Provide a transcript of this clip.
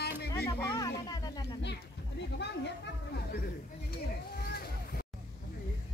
นั่นน่ะพ่อ นั่นน่ะ นั่นน่ะ นั่นน่ะ อันนี้ก็ว่างเห็ดปั๊บ อย่างนี้เลย